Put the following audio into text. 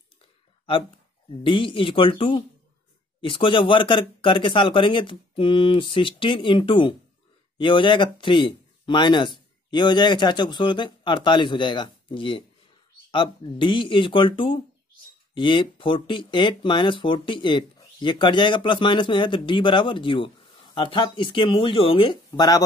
अब d equal to इसको जब वर्क करके सॉल्व करेंगे तो 16 इंटू ये हो जाएगा 3 माइनस ये हो जाएगा 4 4 16 होते हैं 48 हो जाएगा ये। अब d equal to ये 48 माइनस 48 ये कट जाएगा, प्लस माइनस में है तो d बराबर 0, अर्थात इसके मूल जो होंगे बराबर।